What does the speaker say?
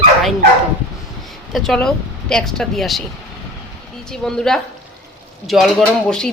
Fine দিতে হবে। তা চলো ট্যাক্সটা দিয়ে আসি। দিয়েছি বন্ধুরা, জল গরম বসিয়ে।